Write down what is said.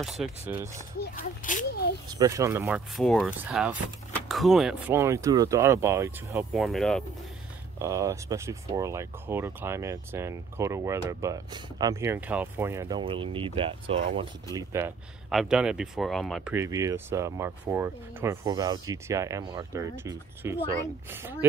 R6s, especially on the Mark IVs, have coolant flowing through the throttle body to help warm it up, especially for like colder climates and colder weather. But I'm here in California, I don't really need that, so I want to delete that. I've done it before on my previous Mark IV 24 valve GTI MR32 too. So.